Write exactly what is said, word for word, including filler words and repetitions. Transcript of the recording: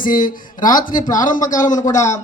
రాత్రి ప్రారంభ కాలమును కూడా.